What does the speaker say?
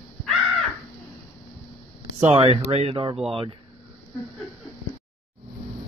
Sorry, rated R vlog.